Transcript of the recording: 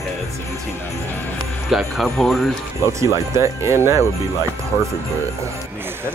Got cup holders. Low key like that and that would be like perfect, but.